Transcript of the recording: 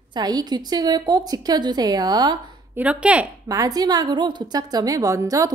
자, 이 규칙을 꼭 지켜주세요. 이렇게 마지막으로 도착점에 먼저